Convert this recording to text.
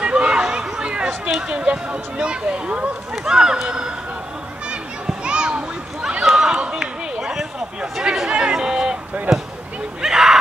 Dan steek je hem even moet je lopen. Tweede.